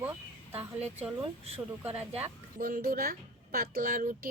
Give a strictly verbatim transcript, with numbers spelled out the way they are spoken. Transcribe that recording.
তাহলে চলুন শুরু করা যাক। বন্ধুরা, পাতলা রুটি।